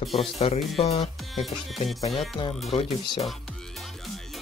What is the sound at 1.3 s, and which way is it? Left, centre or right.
Speech, centre.